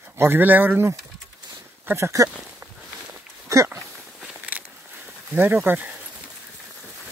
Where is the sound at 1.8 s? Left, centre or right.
Right.